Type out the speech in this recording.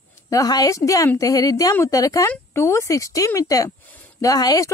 The highest dam, Tehri Dam, Uttarakhand, 260 meter. The highest